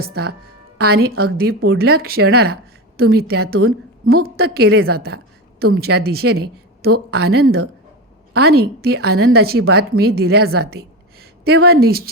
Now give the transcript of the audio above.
असता आणि अगदी पुढल्या क्षणाला तुम्ही त्यातून मुक्त केले जाता. तुमच्या दिशेने तो आनंद आणि ती आनंदाची बातमी दिल्या जाते तेव्हा निश्चित.